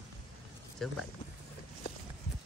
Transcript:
Sớm vậy.